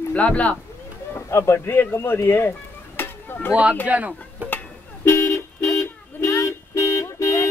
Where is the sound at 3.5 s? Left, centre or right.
Centre.